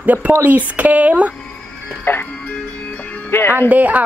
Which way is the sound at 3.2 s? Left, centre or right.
Left.